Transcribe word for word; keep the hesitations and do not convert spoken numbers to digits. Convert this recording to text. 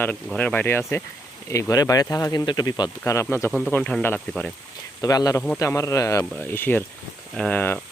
ঘরের বাইরে আছে। এই ঘরের বাইরে থাকা কিন্তু একটা বিপদ, কারণ আপনার যখন তখন ঠান্ডা লাগতে পারে। তবে আল্লাহর রহমতে আমার এশিয়ার।